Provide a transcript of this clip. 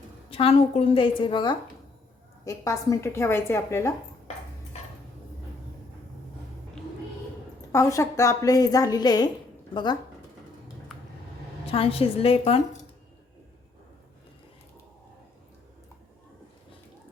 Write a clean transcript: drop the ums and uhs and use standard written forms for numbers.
छान उकळून द्यायचे बघा, एक 5 मिनटं ठेवायचे आपल्याला. पाहू शकता आपले हे झालेले आहे बघा, छान शिजले पण.